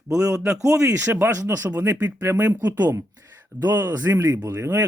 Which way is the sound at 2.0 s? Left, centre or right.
Right.